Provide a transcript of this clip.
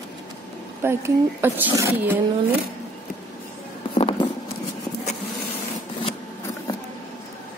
Packing अच्छी की है इन्होंने।